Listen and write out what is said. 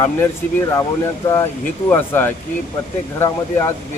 जामनेर शिबिर राबवण्याचा हेतू असा आहे की प्रत्येक घरामध्ये आज.